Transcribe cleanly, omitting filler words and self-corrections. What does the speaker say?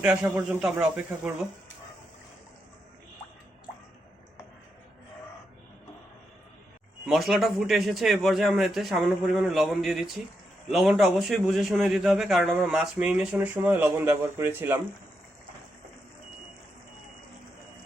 আসা পর্যন্ত আমরা অপেক্ষা করব। মশলাটা ফুটে এসেছে। এ পর্যায়ে আমরা এতে সামান্য পরিমাণে লবণ দিয়ে দিচ্ছি। লবণটা অবশ্যই বুঝে শুনে দিতে হবে, কারণ আমরা মাছ মেরিনেশনের সময় লবণ ব্যবহার করেছিলাম।